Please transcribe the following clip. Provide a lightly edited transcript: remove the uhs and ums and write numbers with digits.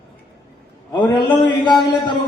ಅವರೆಲ್ಲರೂ ಈಗಾಗಲೇ ತಮಗೆ.